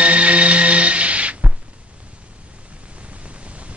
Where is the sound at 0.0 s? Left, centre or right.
Right.